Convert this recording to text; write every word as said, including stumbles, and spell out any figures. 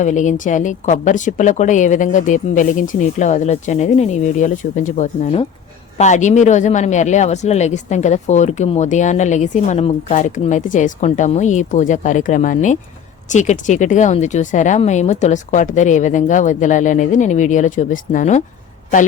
వెలిగించాలి, కొబ్బరి చిప్పలో కూడా ఏ విధంగా దీపం వెలిగించి నీటిలో వదలొచ్చు అనేది నేను ఈ వీడియోలో చూపించబోతున్నాను. పాడ్యమి రోజు మనం ఎర్లీ అవర్స్లో లెగిస్తాం కదా, ఫోర్కి ఉదయాన్నే లెగిసి మనం కార్యక్రమం అయితే చేసుకుంటాము. ఈ పూజా కార్యక్రమాన్ని చీకటి చీకటిగా ఉంది చూసారా. మేము తులసి కోట దగ్గర ఏ విధంగా వదలాలి అనేది నేను వీడియోలో చూపిస్తున్నాను.